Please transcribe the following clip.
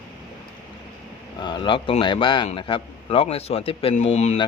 ล็อกตรงไหนบ้างนะครับ ล็อกในส่วนที่เป็นมุมนะ